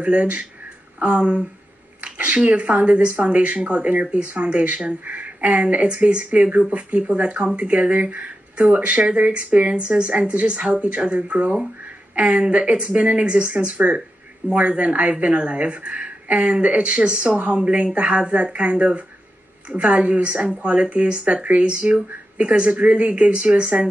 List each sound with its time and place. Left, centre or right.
0.0 s speech: right